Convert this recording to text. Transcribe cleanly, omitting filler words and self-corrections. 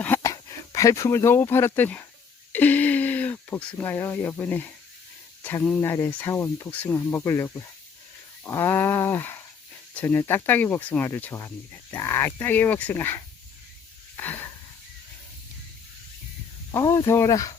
발품을 너무 팔았더니 복숭아요. 이번에 장날에 사온 복숭아 먹으려고요. 아, 저는 딱딱이 복숭아를 좋아합니다. 딱딱이 복숭아. 어우, 더워라.